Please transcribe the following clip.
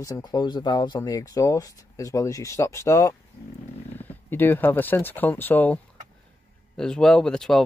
And closer valves on the exhaust, as well as your stop start. You do have a center console as well with a 12